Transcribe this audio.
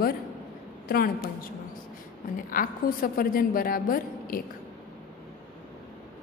3/5 અને આખું સફરજન બરાબર 1.